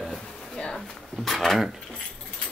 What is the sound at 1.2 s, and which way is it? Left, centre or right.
Speech, centre.